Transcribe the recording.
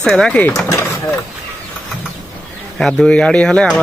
নাকি? আর দুই গাড়ি হলে।